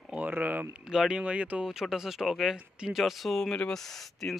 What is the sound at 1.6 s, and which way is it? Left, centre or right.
Speech, centre.